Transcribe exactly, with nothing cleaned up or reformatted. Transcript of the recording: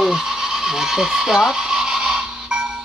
At the stop.